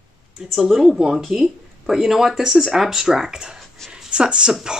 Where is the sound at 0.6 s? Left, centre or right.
Centre.